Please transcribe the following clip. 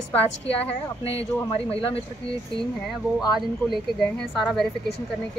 Dispatch किया है। अपने जो हमारी महिला मित्र की टीम है वो आज इनको लेके गए हैं सारा वेरिफिकेशन करने के।